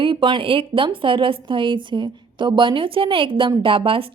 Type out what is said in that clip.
પણ એકદમ સરસ થઈ છે. તો બન્યું છે ને એકદમ ઢાબા.